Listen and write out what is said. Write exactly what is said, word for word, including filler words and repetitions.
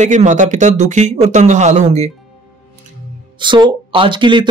के माता पिता दुखी और तंगहाल होंगे। सो, आज के लिए।